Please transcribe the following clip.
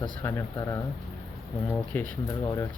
사명 따라 묵묵히 힘들고 어려울.